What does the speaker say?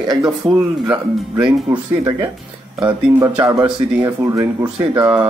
একদম ফুল ড্রেন করছি এটাকে, তিনবার চারবার সিটিং এ ফুল ড্রেন করছি। এটা।